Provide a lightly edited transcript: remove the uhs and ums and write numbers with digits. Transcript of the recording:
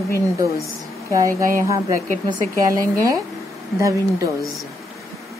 Windows. क्या आएगा यहाँ? ब्रैकेट में से क्या लेंगे? The Windows.